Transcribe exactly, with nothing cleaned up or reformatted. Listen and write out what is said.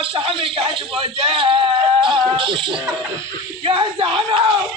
சாமி காய்ச்சி போச்சே. ஏன் சாமி?